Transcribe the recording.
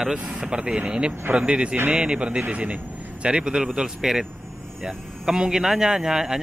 Harus seperti ini. Ini berhenti di sini, ini berhenti di sini. Jadi betul-betul spirit ya. Kemungkinannya hanya